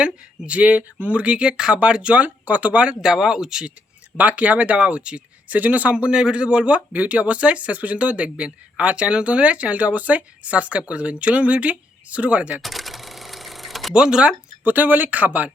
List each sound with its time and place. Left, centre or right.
0.0 s speech: right
2.2 s speech: right
2.8 s speech: centre
4.2 s speech: right
5.5 s speech: right
12.6 s typewriter: centre
13.9 s speech: centre
14.6 s speech: right